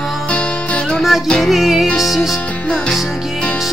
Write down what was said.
Θέλω να γυρίσεις, να σ' αγγίξω.